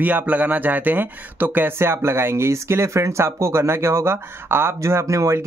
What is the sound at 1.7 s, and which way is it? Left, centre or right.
Speech, right.